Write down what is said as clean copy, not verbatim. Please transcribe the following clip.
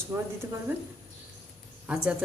সময় দিতে পারবেন। আর যাতে